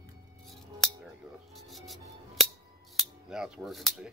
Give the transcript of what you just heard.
There it goes. Now it's working, see?